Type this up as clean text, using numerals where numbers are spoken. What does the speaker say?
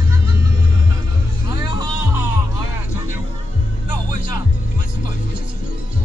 哎呀，哎呀，9.5。那我问一下，你们是到底出几钱？